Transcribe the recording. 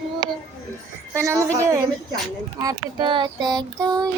Ben onu biliyorum. Demedik ki annem. Happy birthday to.